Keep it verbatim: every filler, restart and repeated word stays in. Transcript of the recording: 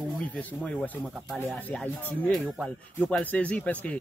Rive sou mwen, yo wè se mwen k ap pale a, se Ayiti m ye, yo pral, yo pral sezi paske.